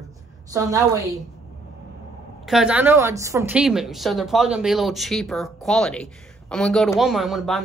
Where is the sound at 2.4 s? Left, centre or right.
Centre.